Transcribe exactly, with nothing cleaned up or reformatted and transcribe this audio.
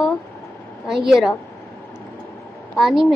हाँ, ये रहा पानी में।